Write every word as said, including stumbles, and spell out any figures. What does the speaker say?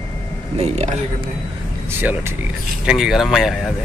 नेईं यार। मजे कन्नै। चलो ठीक ऐ, चंगी गल्ल ऐ, मजा आया ते।